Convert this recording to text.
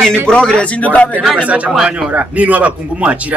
In progress into Abasacha mwanyora, ninwe abakungu mwachira.